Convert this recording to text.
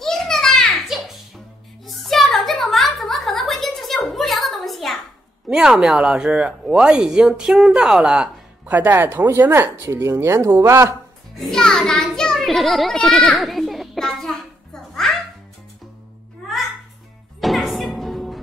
听着呢。就是，校长这么忙，怎么可能会听这些无聊的东西啊？妙妙老师，我已经听到了，快带同学们去领粘土吧。校长就是这么无聊。老师，走吧。啊，那行。